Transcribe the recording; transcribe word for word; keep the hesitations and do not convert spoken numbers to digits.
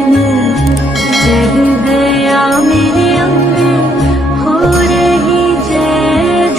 चढ़ गया मेरे अंग, हो रही जय।